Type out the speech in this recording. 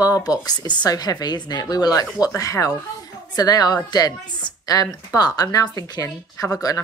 Bar box is so heavy, isn't it? We were like, what the hell? So they are dense. But I'm now thinking, have I got enough?